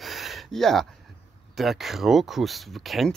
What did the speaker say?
Ja, der Krokus kennt